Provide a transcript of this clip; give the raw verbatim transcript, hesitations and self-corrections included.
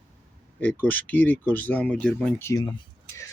Екошкірі, кожзаму, дермантином.